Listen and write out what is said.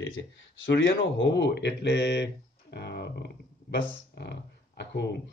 છે. સૂર્યનું હોવું એટલે બસ આખું.